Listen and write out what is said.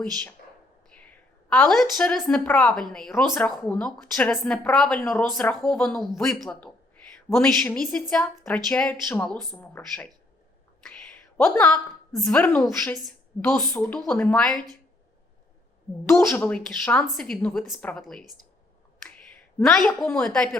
Вища. Але через неправильний розрахунок, через неправильно розраховану виплату, вони щомісяця втрачають чималу суму грошей. Однак, звернувшись до суду, вони мають дуже великі шанси відновити справедливість. На якому етапі